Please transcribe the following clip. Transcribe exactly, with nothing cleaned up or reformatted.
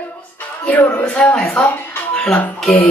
일 호를 사용해서 발라볼게요.